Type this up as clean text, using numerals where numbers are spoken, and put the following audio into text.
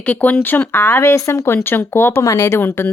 కొంచెం ఆవేశం, కొంచెం కోపం అనేది ఉంటుంది.